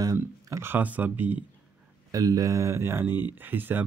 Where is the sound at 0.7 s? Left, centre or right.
Right.